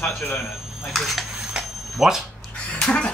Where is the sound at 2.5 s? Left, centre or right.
Centre.